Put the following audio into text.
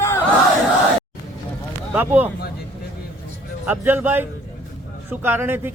બાપુ, અફજલભાઈ શું કારણેથી?